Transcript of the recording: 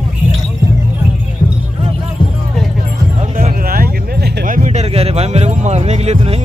मैं भी डर गया रे भाई, मेरे को मारने के लिए तो नहीं।